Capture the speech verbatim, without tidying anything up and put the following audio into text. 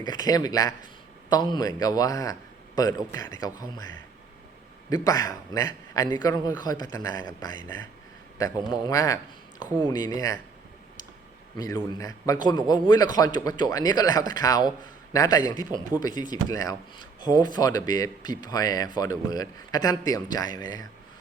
กับเข้มอีกแล้ว ต้องเหมือนกับว่าเปิดโอกาสให้เขาเข้ามา หรือเปล่านะ อันนี้ก็ต้องค่อยๆพัฒนากันไปนะ แต่ผมมองว่าคู่นี้เนี่ย มีลุ้นนะ บางคนบอกว่าอุ้ยละครจบก็จบ อันนี้ก็แล้วแต่เขานะ แต่อย่างที่ผมพูดไปที่คลิปที่แล้ว hope for the best prepare for the worst ถ้าท่านเตรียมใจไว้นะ